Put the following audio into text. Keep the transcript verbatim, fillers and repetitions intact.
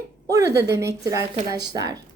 orada demektir arkadaşlar.